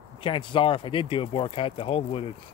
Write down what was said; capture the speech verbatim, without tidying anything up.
Chances are, if I did do a bore cut, the hole would have